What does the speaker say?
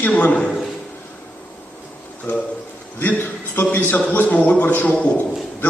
Мене від 158-го виборчого округу, де